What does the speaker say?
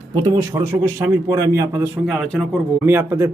প্রথম সরস গোস্বামীর পর আমি আপনাদের সঙ্গে আলোচনা করব। আমি আপনাদের।